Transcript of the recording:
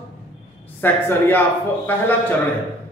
Section या पहला चरण है।